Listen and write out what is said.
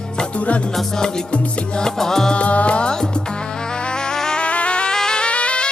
සතුරන් අසා විකුම් සිඟාපා.